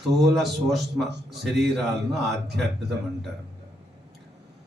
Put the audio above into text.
స్థూల సూక్ష్మ శరీరాలను ఆధ్యాత్మికం అంటారు.